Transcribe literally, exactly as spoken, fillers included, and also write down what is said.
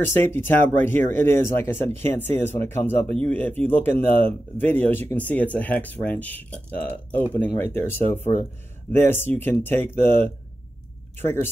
Safety tab right here, it is, like I said, you can't see this when it comes up, but you, if you look in the videos, you can see it's a hex wrench uh, opening right there. So for this, you can take the trigger.